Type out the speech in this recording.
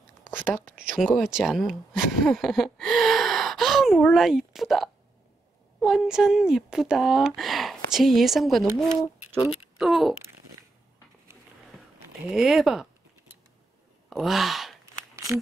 그닥 준 것 같지 않아. 아, 몰라, 이쁘다. 완전 예쁘다. 제 예상과 너무 좀 또 대박. 와.